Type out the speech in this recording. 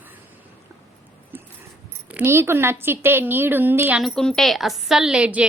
మీకు నచ్చితే, నీడ్ ఉంది అనుకుంటే అస్సలు లేట్.